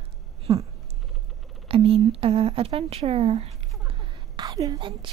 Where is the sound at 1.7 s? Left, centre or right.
Right.